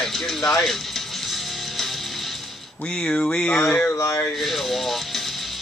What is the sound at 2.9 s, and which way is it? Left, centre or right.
Speech, left.